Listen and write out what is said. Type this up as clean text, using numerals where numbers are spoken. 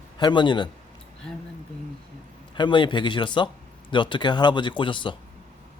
할머니는? 할머니 배기 싫어. 할머니 배기 싫었어? 근데 어떻게 할아버지 꼬셨어?